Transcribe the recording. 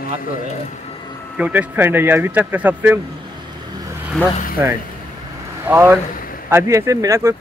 Cutest friend है ये, अभी तक का सबसे मस्त फ्रेंड। और अभी ऐसे मेरा कोई।